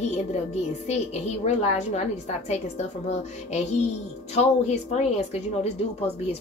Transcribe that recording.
He ended up getting sick and he realized, you know, I need to stop taking stuff from her. And he told his friends, because, you know, this dude supposed to be his